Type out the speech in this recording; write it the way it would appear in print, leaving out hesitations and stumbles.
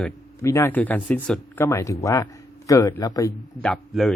ด วินาศคือการสิ้นสุดก็หมายถึงว่าเกิดแล้วไปดับเลย